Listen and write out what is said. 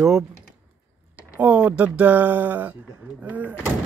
وضد.